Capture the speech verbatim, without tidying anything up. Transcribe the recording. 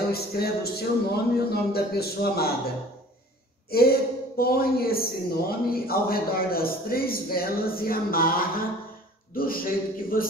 Escreve o seu nome e o nome da pessoa amada. E põe esse nome ao redor das três velas e amarra do jeito que você.